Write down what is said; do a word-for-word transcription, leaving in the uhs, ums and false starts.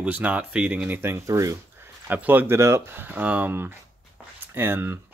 Was not feeding anything through. I plugged it up um, and